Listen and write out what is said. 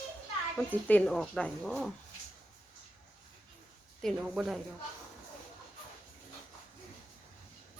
มันสิเต้นออกได้บ่ เต้นออกบ่ได้ดอก